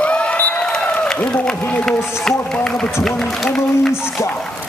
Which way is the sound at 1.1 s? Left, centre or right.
Centre.